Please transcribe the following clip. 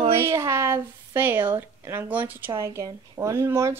We have failed, and I'm going to try again. One more.